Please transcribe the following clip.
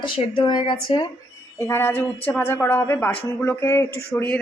সেদ্ধ হয়ে গেছে। এখানে আজ উচ্ছে ভাজা করা হবে। বাসনগুলোকে একটু সরিয়ে।